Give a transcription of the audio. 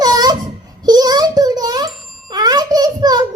Us here today at this program.